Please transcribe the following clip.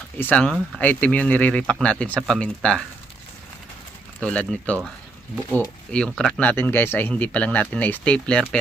Isang item yung nire-repack natin sa paminta. Tulad nito, buo. Yung crack natin guys ay hindi pa lang natin na stapler.